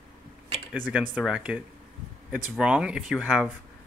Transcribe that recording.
is against the racket. It's wrong if you have